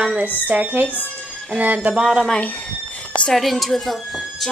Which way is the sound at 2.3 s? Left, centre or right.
Left.